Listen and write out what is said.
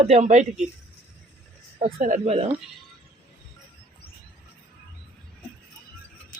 బయటికి ఒకసారి అటు పోదాం.